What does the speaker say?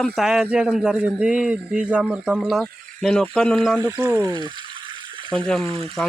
తయారు చేయడం జరిగింది. బీజామృతంలో నేను ఒక్కనున్నందుకు కొంచెం.